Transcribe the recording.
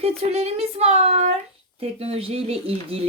Karikatürlerimiz var. Teknolojiyle ilgili.